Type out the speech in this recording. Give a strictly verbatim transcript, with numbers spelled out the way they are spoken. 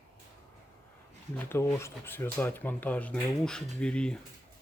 Для того, чтобы связать монтажные уши двери.